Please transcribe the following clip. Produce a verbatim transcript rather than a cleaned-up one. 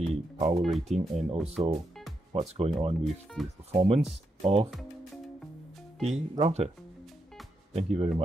The power rating and also what's going on with the performance of the router. Thank you very much.